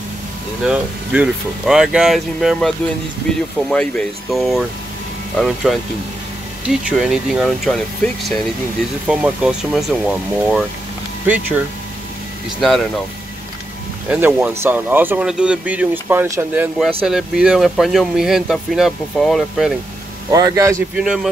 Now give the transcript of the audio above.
You know, beautiful. Alright guys, remember I'm doing this video for my eBay store. I don't trying to teach you anything. I don't trying to fix anything. This is for my customers, and one more picture is not enough. And the one sound. I also going to do the video in Spanish and then voy a hacer el video en español, mi gente, al final, por favor, esperen. Alright guys, if you know my